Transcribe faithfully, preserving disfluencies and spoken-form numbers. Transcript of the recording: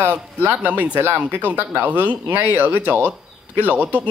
Lát nữa mình sẽ làm cái công tắc đảo hướng ngay ở cái chỗ cái lỗ túp.